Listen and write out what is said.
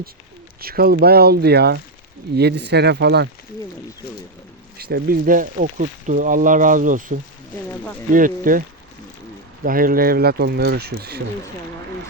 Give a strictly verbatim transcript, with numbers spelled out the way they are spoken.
Çıkalı bayağı oldu ya. yedi sene falan. İşte biz de okuttu. Allah razı olsun. Cenab-ı Hak Büyüttü. Hayırlı evlat olmaya uğraşıyoruz işte. İnşallah.